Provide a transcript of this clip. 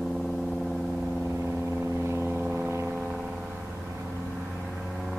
(no speech)